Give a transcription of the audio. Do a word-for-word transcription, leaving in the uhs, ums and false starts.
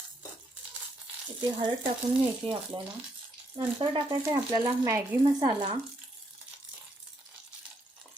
इथे हळद टाकून घ्यायची आपल्याला. नंतर टाकायचं आहे आपल्याला मॅगी मसाला.